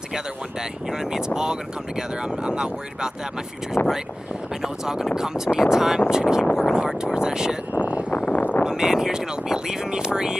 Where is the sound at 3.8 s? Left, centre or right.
Left.